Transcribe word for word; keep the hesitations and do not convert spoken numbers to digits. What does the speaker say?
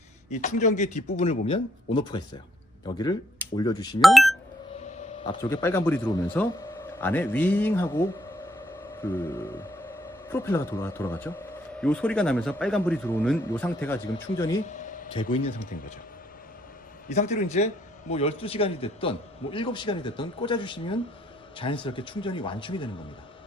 이 충전기 뒷부분을 보면 on off가 있어요. 여기를 올려주시면 앞쪽에 빨간불이 들어오면서 안에 윙 하고 그 프로펠러가 돌아, 돌아가죠. 요 소리가 나면서 빨간불이 들어오는 요 상태가 지금 충전이 되고 있는 상태인 거죠. 이 상태로 이제 뭐 열두 시간이 됐던 뭐 일곱 시간이 됐던 꽂아주시면 자연스럽게 충전이 완충이 되는 겁니다.